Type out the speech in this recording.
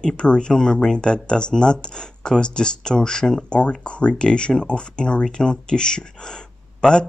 epiretinal membrane that does not cause distortion or corrugation of inner retinal tissue, but